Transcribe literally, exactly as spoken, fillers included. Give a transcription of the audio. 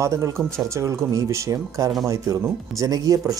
വിവാദങ്ങൾക്കും ചർച്ചകൾക്കും ഈ വിഷയം കാരണമായി തീർന്നു. ജനകീയ.